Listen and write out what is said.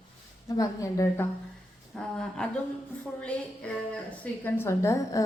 ഭംഗിയുണ്ട് കേട്ടോ. അതും ഫുള്ളി സീക്വൻസ് ഉണ്ട്.